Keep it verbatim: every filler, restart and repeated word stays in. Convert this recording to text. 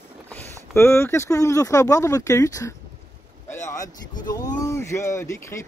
Euh, qu'est-ce que vous nous offrez à boire dans votre cahute? Alors, un petit coup de rouge, euh, des crêpes.